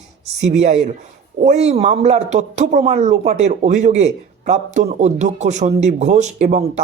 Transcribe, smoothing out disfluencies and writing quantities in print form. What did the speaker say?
সিবিআইয়ের। ওই মামলার তথ্য প্রমাণ লোপাটের অভিযোগে প্রাক্তন অধ্যক্ষ সন্দীপ ঘোষ এবং